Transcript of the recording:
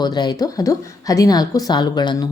ಹೋದರೆ ಆಯಿತು. ಅದು 14 ಸಾಲುಗಳನ್ನು.